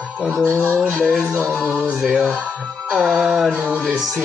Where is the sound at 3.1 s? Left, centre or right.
Centre.